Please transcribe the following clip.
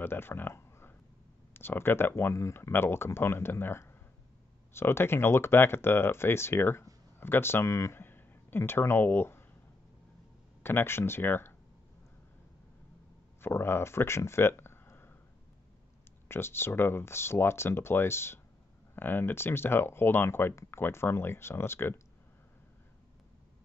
About that for now. So I've got that one metal component in there. So taking a look back at the face here, I've got some internal connections here for a friction fit. Just sort of slots into place, and it seems to hold on quite firmly, so that's good.